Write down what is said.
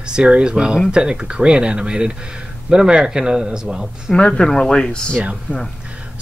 series. Well, technically Korean animated, but American as well. American release. Yeah.